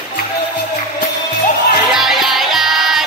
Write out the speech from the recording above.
Ai, ai, ai.